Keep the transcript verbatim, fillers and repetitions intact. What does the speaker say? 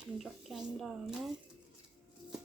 이렇게 한 다음에.